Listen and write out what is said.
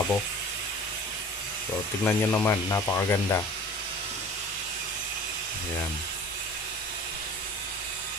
So tignan nyo naman, napakaganda. Ayan.